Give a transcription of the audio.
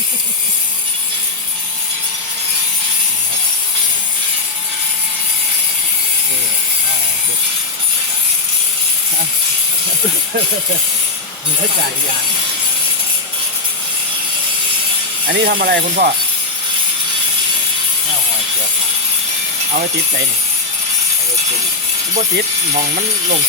นี่ครับ คือเอาเฮ็ด ได้จ่ายยัง อันนี้ทำอะไรคุณพ่อ แนวห้อยเสื้อผ้า เอาไว้ติดไสนี่ เอาไว้ตู้ บ่ติดหม่องมันโล่ง